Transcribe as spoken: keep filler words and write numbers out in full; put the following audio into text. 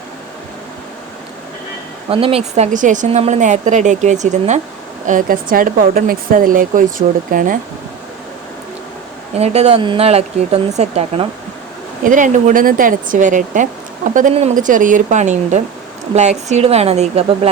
ഒന്ന് മിക്സാക്കിയ ശേഷം നമ്മൾ നേരത്തെ റെഡിയാക്കി വെച്ചിരുന്ന custard powder mix അതിലേക്ക് ഒഴിച്ചു കൊടുക്കുകയാണ്. എന്നിട്ട് ഇതൊന്ന് ഇളക്കിയിട്ടൊന്ന് സെറ്റാക്കണം. ഇത് രണ്ടും കൂടി ഒന്ന് തിളച്ച് വരട്ടെ. അപ്പോൾ തന്നെ നമുക്ക് ചെറിയൊരു പണിയുണ്ട്. ബ്ലാക്ക് സീഡ് വേണം അതിലേക്ക്. അപ്പോൾ.